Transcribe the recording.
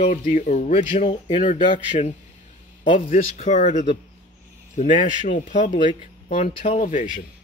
The original introduction of this car to the national public on television.